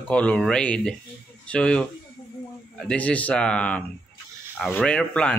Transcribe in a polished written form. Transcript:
Color red. So this is a rare plant.